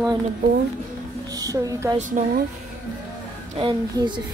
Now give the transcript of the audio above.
Born, so you guys know him. And he's a